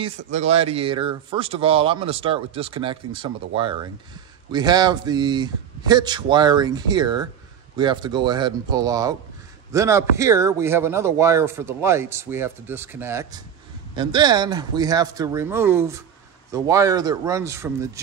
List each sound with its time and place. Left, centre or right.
0.0 s speech: right